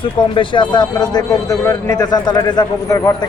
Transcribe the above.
কম বেশি আছে। আপনারা যদি কবুতরগুলো নিতে চান তাহলে রেজা কবুতর ঘর থেকে।